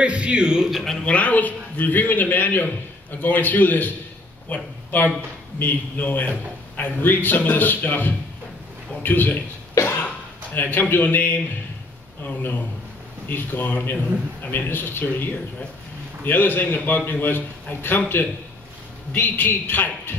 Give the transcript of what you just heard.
Few, and when I was reviewing the manual and going through this, what bugged me no end. I'd read some of this stuff, well, two things. And I'd come to a name, oh no, he's gone, you know. I mean, this is 30 years, right? The other thing that bugged me was I'd come to DT typed.